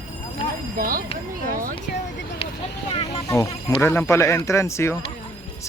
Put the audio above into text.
Ba? Ano yun? Oh, mura lang pala entrance eh, oh.